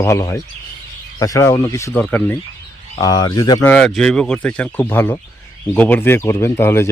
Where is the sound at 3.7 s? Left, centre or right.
Centre.